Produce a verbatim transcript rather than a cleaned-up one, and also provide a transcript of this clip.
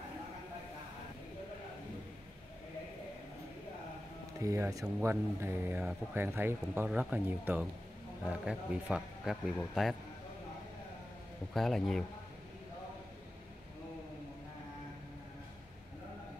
Thì xung quanh thì Phúc Khang thấy cũng có rất là nhiều tượng, các vị Phật, các vị Bồ Tát cũng khá là nhiều.